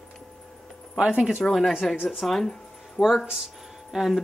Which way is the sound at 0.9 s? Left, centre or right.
Centre.